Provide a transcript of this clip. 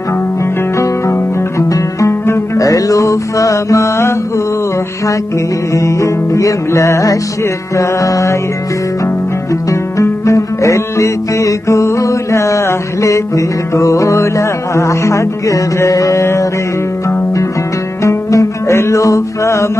الوفا ما هو حكي يملى الشفايف، اللي تقوله اللي تقوله حق غيري. الوفا.